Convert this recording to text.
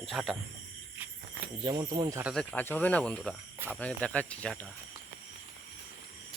ঝাঁটা, যেমন তেমন ঝাঁটাতে কাজ হবে না বন্ধুরা, আপনাকে দেখাচ্ছি ঝাঁটা।